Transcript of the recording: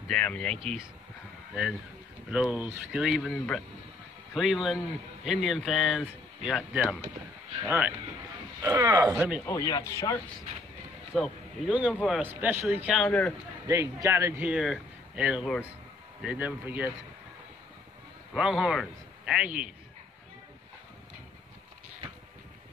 Damn Yankees. And those Cleveland Indian fans, you got them. All right. Oh, you got Sharks. So if you're looking for a specialty counter, they got it here. And of course, they never forget Longhorns, Aggies.